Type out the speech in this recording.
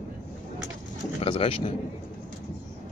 Прозрачная.